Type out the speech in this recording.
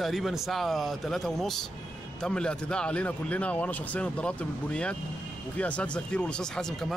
تقريبا الساعة 3:30 تم الاعتداء علينا كلنا، وأنا شخصيا اتضربت بالبنيات، وفي أساتذة كتير والاستاذ حازم كمان.